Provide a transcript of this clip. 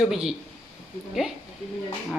Biji. Okey. Ha,